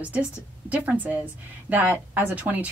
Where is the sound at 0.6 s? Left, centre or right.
Right.